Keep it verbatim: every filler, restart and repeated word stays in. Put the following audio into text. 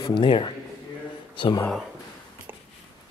From there, somehow.